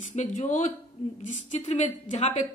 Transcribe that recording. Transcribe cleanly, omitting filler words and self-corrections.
जिस चित्र में जहाँ पे।